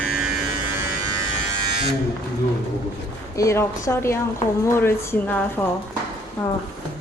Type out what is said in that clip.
오, 이거 먹어보세요. 이 럭셔리한 건물을 지나서.